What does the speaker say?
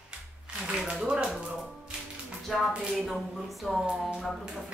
Adoro, adoro, adoro. Già prevedo una brutta.